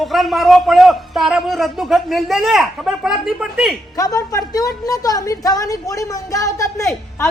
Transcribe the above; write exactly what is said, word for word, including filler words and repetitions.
છોકરાને મારવો પડ્યો. તારા બધું રદનું ખત મેલ દે લે, ખબર પડે કે નહીં પડતી? ખબર પડતી હોત ને તો અમીર થવાની ગોળી મંગાવતા જ નહીં.